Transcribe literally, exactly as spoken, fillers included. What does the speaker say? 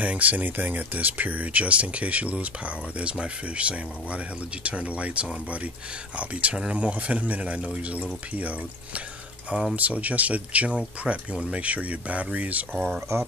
Tanks, anything at this period, just in case you lose power. There's my fish saying, well, why the hell did you turn the lights on, buddy? I'll be turning them off in a minute. I know he's a little P O'd. Um, so just a general prep. You wanna make sure your batteries are up.